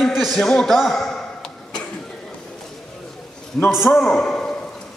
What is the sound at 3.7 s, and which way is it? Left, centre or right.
Speech, centre.